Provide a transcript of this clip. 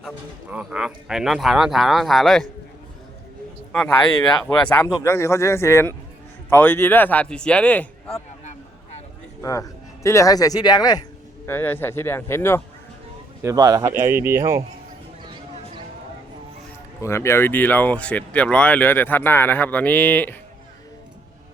เอาไปนอนถ่ายนอนถ่ายนอนถ่ายเลย นอนถ่ายอีกแล้วพูดละ3 ทุ่มจังสิเขาจังสิเรียน เป่าดีๆได้อถ่ายสีเสียดิ ครับ ที่เรียกให้เสียสีแดงเลย เสียสีแดงเห็นอยู่ เรียบร้อยแล้วครับ LED เฮ้า ครับ LED เราเสร็จเรียบร้อยเหลือแต่ทัดหน้านะครับ ตอนนี้